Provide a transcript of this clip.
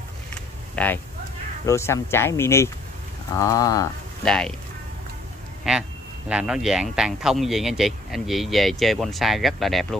Đây, lô sâm trái mini. Đây ha, là nó dạng tàn thông gì nha anh chị. Anh chị về chơi bonsai rất là đẹp luôn.